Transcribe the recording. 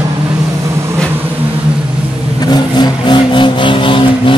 (no speech)